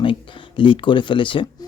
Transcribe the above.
অনেক লিড করে ফেলেছে।